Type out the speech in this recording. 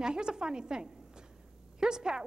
Now here's a funny thing. Here's Pat.